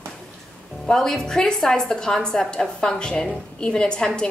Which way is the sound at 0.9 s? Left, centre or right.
Centre.